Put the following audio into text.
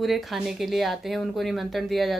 पूरे खाने के लिए आते हैं, उनको निमंत्रण दिया जाता।